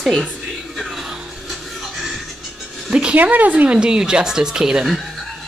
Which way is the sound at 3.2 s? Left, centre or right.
Right.